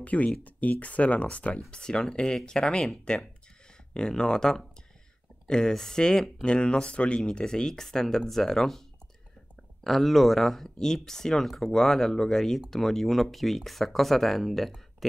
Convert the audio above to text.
Più x la nostra y. E chiaramente, nota, se nel nostro limite, se x tende a 0, allora y che è uguale al logaritmo di 1 più x a cosa tende?